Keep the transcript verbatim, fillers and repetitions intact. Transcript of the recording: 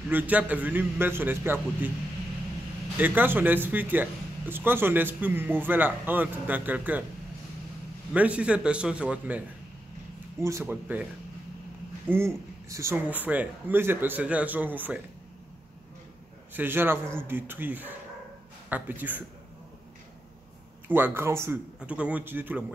Le diable est venu mettre son esprit à côté. Et quand son esprit qui est, quand son esprit mauvais là entre dans quelqu'un, même si cette personne c'est votre mère, ou c'est votre père, ou ce sont vos frères, même si ces gens sont vos frères, ces gens-là vont vous détruire à petit feu ou à grand feu. En tout cas, ils vont utiliser tous les moyens.